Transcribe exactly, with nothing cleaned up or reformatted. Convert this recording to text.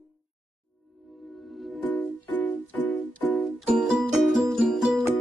(no speech)